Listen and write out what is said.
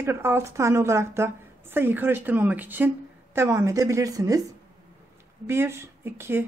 Tekrar 6 tane olarak da sayıyı karıştırmamak için devam edebilirsiniz. 1, 2,